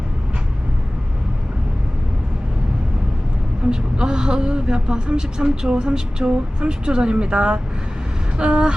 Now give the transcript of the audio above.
35, 아, 배 아파. 33초, 30초, 30초 전입니다. 아.